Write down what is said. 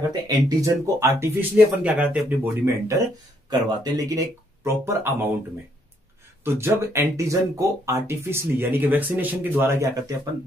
करते हैं, एंटीजन को आर्टिफिशियली अपन क्या करते हैं, अपनी बॉडी में एंटर करवाते हैं, लेकिन एक प्रॉपर अमाउंट में। तो जब एंटीजन को आर्टिफिशियली यानी कि वैक्सीनेशन के द्वारा क्या करते हैं अपन?